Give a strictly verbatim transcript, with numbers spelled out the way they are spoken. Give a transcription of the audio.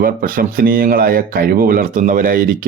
ഇവർ പ്രശംസനീയങ്ങളായ കഴിവ് പുലർത്തുന്നവരായിരിക്കും.